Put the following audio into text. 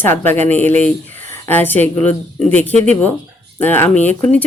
ছাদ বাগানে এলেই সেগুলো দেখিয়ে দিব। আমি এখনই।